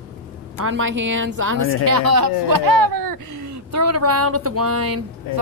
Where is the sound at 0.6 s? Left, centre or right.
Right.